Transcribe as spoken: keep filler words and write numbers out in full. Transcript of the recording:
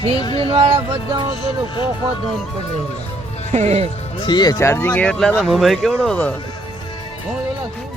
સીબીન વાળા બધા પેલું ખોખો થઈને પડી છીએ ચાર્જિંગ એટલા તો મોબાઈલ કેવડો હતો? હું ઓલા શું?